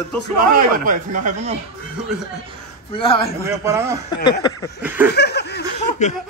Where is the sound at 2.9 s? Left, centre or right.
Centre.